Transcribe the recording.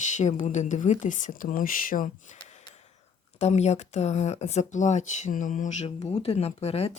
Ще буде дивитися, тому що там як-то заплачено може бути наперед.